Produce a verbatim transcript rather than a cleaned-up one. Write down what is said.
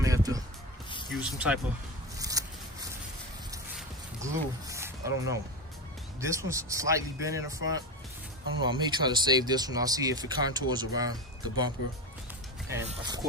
May have to use some type of glue. I don't know. This one's slightly bent in the front. I don't know. I may try to save this one. I'll see if it contours around the bumper. And of course,